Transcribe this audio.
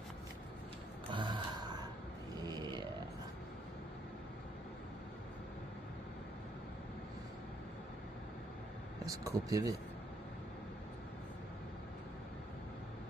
Ah, yeah. That's a cool pivot.